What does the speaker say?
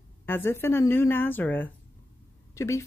as if in a new Nazareth, to be